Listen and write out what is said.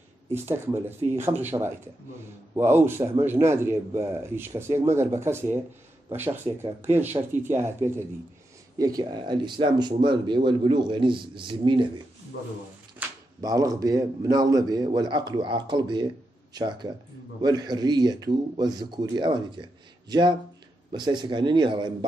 استكملت فيه خمس شرائط. وأو سهمش نادري بهيش كسيك مگر بكسي بشخصك بين شرطي تياها بيتدي يكي الإسلام مسلمان به والبلوغ يعني زمينة به بالغ به منال به والعقل عاقل به شاكا والحرية والذكورية أواني جاء مسايسة كان.